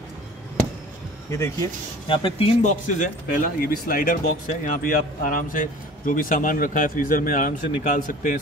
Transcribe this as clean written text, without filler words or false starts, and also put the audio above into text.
ये देखिए यहाँ पे 3 बॉक्सेस है। पहला ये भी स्लाइडर बॉक्स है, यहाँ भी आप आराम से जो भी सामान रखा है फ्रीज़र में आराम से निकाल सकते हैं।